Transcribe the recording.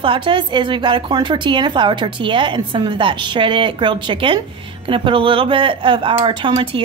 Flautas is we've got a corn tortilla and a flour tortilla and some of that shredded grilled chicken. I'm gonna put a little bit of our tomatillo